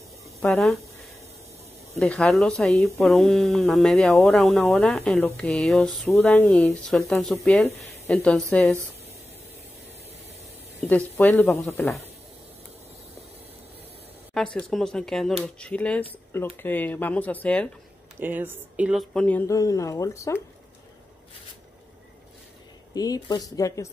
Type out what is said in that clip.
Para dejarlos ahí por una media hora, una hora, en lo que ellos sudan y sueltan su piel. Entonces después los vamos a pelar. Así es como están quedando los chiles. Lo que vamos a hacer es irlos poniendo en la bolsa. Y pues ya que